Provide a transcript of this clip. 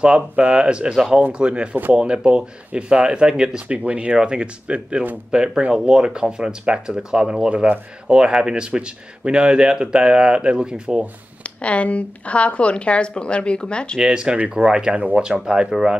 Club as a whole, including their football and netball. If they can get this big win here, I think it'll bring a lot of confidence back to the club and a lot of happiness, which we know that they're looking for. And Harcourt and Carisbrook, that'll be a good match. Yeah, it's going to be a great game to watch on paper.